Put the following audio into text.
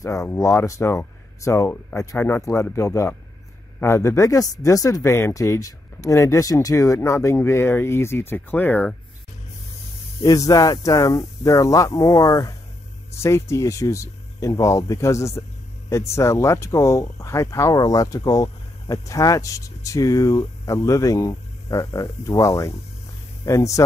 A lot of snow. So I try not to let it build up. The biggest disadvantage, in addition to it not being very easy to clear, is that there are a lot more safety issues involved because it's electrical, high power electrical attached to a living dwelling. And so